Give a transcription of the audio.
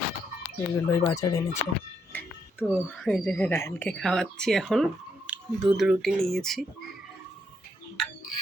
এগুলোই বাজার এনেছে। তো এই যে রায়ানকে খাওয়াচ্ছি এখন, দুধ রুটি নিয়েছি।